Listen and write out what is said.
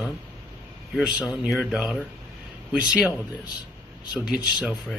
Your son, your daughter. We see all this. So get yourself ready.